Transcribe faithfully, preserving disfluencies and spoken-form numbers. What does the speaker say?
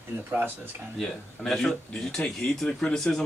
in the process, kind of. Yeah. I mean, I feel Did you did you take heed to the criticism?